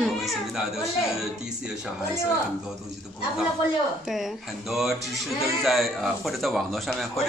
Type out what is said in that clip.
我们思密达都是第一次有小孩，所以很多东西都不知道。对。很多知识都是在或者在网络上面，或者。